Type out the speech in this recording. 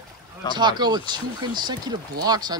Taco with 2 consecutive blocks on